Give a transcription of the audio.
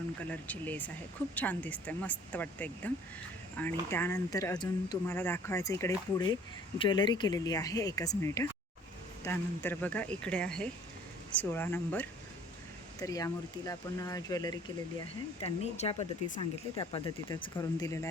कलरची लेस आहे, खूप छान दिसतं, मस्त वाटतं एकदम. आणि त्यानंतर अजून तुम्हाला दाखवायचं, इकडे पुढे ज्वेलरी केलेली आहे. एकच मिनिट. त्यानंतर बघा, इकडे आहे 16 नंबर. तर या मूर्तीला आपण ज्वेलरी केलेली आहे. त्यांनी ज्या पद्धतीत सांगितले त्या पद्धतीतच करून दिलेलं आहे.